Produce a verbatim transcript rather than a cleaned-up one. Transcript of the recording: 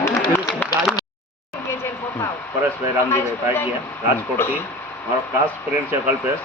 પરેશભાઈ રામજીભાઈ પાગિયા, રાજકોટથી. મારો ખાસ ફ્રેન્ડ છે કલ્પેશ.